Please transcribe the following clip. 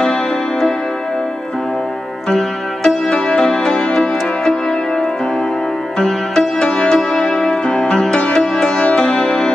(no speech)